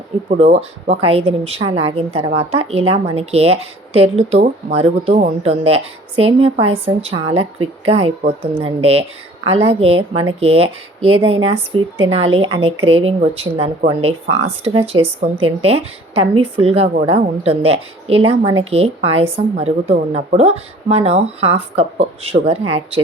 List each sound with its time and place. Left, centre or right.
0.3 s speech: right